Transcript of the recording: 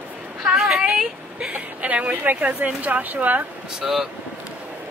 Hi! And I'm with my cousin Joshua. What's up?